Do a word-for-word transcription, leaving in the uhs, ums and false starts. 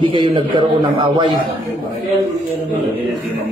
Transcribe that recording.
Hindi kayo nagkaroon ng away.